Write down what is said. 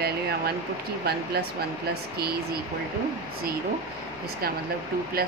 Value यहाँ 1 put की, 1 plus 1 plus k is equal to 0, इसका मतलब 2 प्लस।